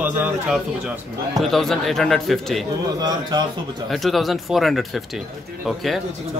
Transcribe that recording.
2450 में। 2850. 2450. 2450. Okay.